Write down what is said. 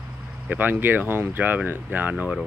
If I can get it home driving it, then I know it'll